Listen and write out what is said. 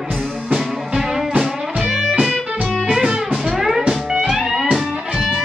(no speech)